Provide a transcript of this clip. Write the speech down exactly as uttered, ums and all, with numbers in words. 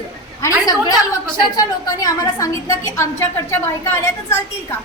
आणि तो आणि सगळ्या पक्षाच्या चालवत बसायचा. लोकांनी आम्हाला सांगितलं की आमच्याकडच्या बायका आल्या तर चालतील का?